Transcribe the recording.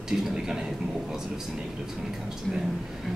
Definitely going to have more positives than negatives when it comes to that.